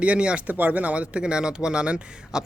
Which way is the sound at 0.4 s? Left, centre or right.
Right.